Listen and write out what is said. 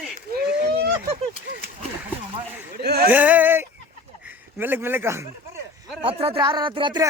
ಏಯ್, ಮೆಲ್ಲಕ್ ಮೆಲ್ಲಕ, ಹತ್ರ ಹತ್ರ, ಯಾರ ಹತ್ರ ಹತ್ರ.